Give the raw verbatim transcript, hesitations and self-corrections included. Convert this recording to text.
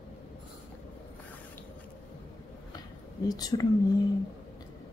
이 주름이.